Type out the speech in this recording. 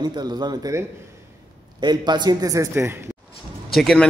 Los va a meter él. El paciente es este. Chequen,